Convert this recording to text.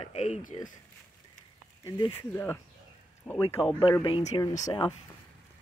Ages. And this is what we call butter beans here in the South.